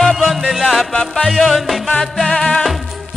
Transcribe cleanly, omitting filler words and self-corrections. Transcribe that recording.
Obondela papa yo ndima te.